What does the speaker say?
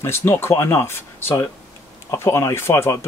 It's not quite enough, so I put on a 5-volt.